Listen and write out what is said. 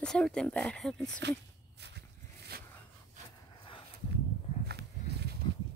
Everything bad happens to me.